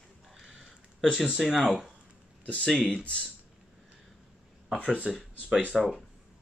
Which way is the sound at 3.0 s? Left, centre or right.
Left.